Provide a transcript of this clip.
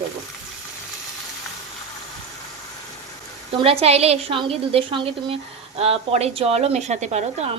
দেবো। তোমরা চাইলে এর সঙ্গে দুধের সঙ্গে তুমি পরে জলও মেশাতে পারো। তো।